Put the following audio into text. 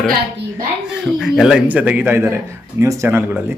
ಹಾಕಿ ಬನ್ನಿ. ಎಲ್ಲ ಹಿಂಸೆ ತೆಗಿತಾ ಇದ್ದಾರೆ ನ್ಯೂಸ್ ಚಾನಲ್ಗಳಲ್ಲಿ.